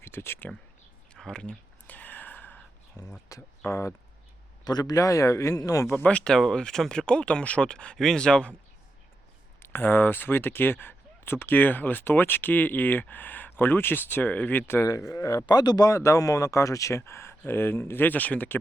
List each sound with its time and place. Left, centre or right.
0.0 s speech: left
1.2 s speech: centre
1.9 s a sound: left
3.3 s speech: left
3.7 s speech: left
5.1 s speech: left
5.9 s speech: left
6.2 s speech: centre
9.6 s speech: left
14.8 s speech: left
17.0 s speech: left
17.4 s speech: left